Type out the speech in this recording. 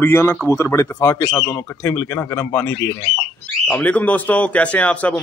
ना कबूतर बड़े इत्तेफाक के साथ दोनों इकट्ठे मिलकर ना गर्म पानी पी रहे हैं। अस्सलाम दोस्तों, कैसे हैं आप सब?